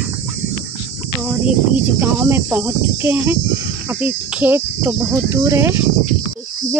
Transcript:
और ये बीच गांव में पहुंच चुके हैं। अभी खेत तो बहुत दूर है। ये।